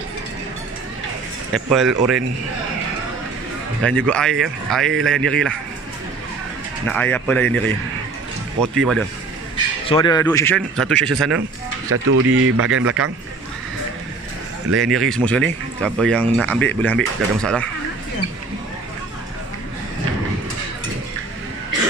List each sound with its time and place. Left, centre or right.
1.5 s speech: centre
4.0 s speech: centre
6.9 s speech: centre
8.7 s speech: centre
9.8 s speech: centre
11.9 s speech: right
14.8 s speech: centre